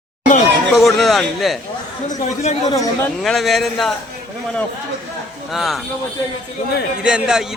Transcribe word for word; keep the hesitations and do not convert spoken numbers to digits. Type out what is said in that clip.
ഇപ്പൊ കൊടുക്കുന്നതാണ് അല്ലേ? നിങ്ങളെ പേരെന്താ? ആ, ഇതെന്താ?